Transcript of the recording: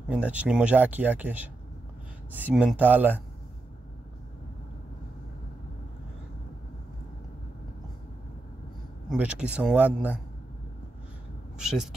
Widać limoziaki jakieś, simentale. Byczki są ładne. Wszystkie.